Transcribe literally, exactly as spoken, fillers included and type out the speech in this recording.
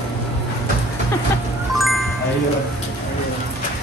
Ayun. Ayun.